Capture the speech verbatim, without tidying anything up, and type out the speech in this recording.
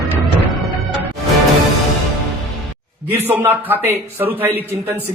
ગીર સોમનાથ ખાતે શરૂ થયેલી ચિંતન.